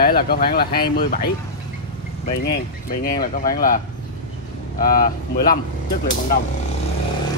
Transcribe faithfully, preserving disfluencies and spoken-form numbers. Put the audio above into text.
Là có khoảng là hai mươi bảy, bề ngang, bề ngang là có khoảng là à, mười lăm, chất liệu bằng đồng.